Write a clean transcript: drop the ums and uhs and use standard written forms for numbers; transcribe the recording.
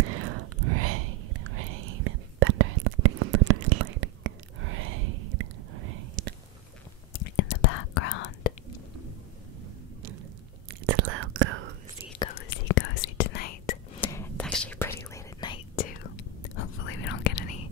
Rain, rain, and thunder and lightning, thunder and lightning, rain, rain. In the background. It's a little cozy, cozy, cozy tonight. It's actually pretty late at night too. Hopefully we don't get any.